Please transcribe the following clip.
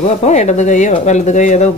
അപ്പോൾ ഇടത് കൈയോ വലത് കൈയോ ഏതോ.